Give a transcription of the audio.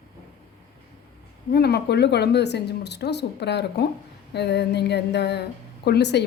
நம்ம கொள்ளு குழம்பு செஞ்சு முடிச்சிட்டோம். சூப்பராக இருக்கும். இது நீங்கள் இந்த கொள்ளு செய்யும்.